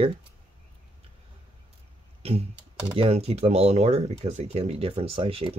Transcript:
Again, keep them all in order because they can be different size, shape,